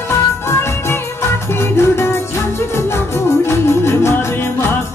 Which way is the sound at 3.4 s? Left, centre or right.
Left.